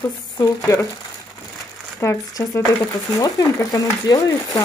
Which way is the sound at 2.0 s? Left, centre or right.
Left.